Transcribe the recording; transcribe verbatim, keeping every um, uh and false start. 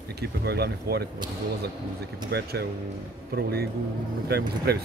Ekipe koja je glavni favorit možda za ulazak uz ekipu Bečeja u prvu ligu, na kraju možda previsoko.